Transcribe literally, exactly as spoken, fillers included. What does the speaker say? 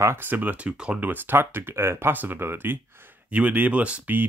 Similar to Conduit's tactic, uh, passive ability, you enable a speed.